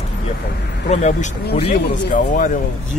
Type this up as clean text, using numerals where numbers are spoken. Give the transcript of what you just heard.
ехал. Кроме обычно, курил, разговаривал.